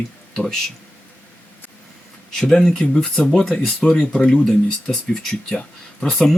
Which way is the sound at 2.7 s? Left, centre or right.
Left.